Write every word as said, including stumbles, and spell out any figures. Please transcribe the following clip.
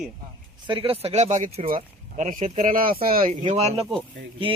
Sir, इकडे सगळ्या बागेत फिरवा, कारण शेतकऱ्याला असा हे व्हायला नको की.